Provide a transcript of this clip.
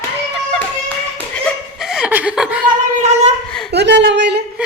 कोणाला मिळालं? कोणाला पहिले?